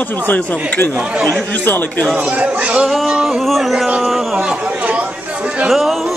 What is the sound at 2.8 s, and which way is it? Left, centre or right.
Speech, centre.